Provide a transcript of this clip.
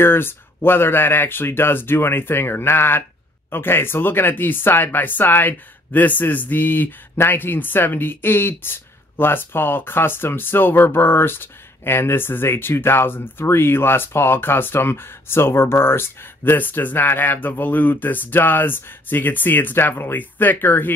Whether that actually does do anything or not. Okay, so looking at these side by side, this is the 1978 Les Paul Custom Silverburst, and this is a 2003 Les Paul Custom Silverburst. This does not have the volute. This does. So you can see it's definitely thicker here.